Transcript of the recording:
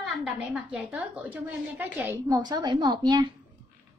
Đầm này mặc dài tới cổ chân em nha các chị, 1671 nha.